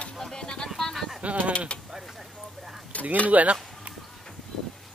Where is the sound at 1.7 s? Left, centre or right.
Left.